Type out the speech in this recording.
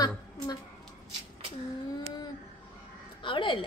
അവിടെ അല്ല.